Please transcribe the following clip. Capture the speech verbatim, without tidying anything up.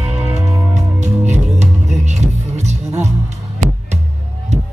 Yüreğimdeki fırtına.